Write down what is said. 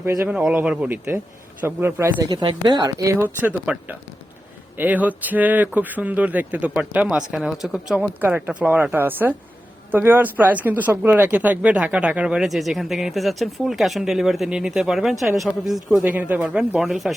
পেয়ে যাবেন all over বডিতে। সবগুলোর প্রাইস একই থাকবে। আর এ হচ্ছে দোপাট্টা, এ হচ্ছে খুব সুন্দর দেখতে দোপাট্টা, মাঝখানে হচ্ছে খুব চমৎকার একটা ফ্লাওয়ার আটা আছে। তো ভিউয়ার্স, প্রাইস কিন্তু সবগুলোর একই থাকবে। ঢাকা, ঢাকার বাইরে যে যেখান থেকে নিতে যাচ্ছেন full cash on ডেলিভারিতে নিয়ে নিতে পারবেন। চাইলে শপে ভিজিট করে দেখে নিতে পারবেন। বন্ডেল।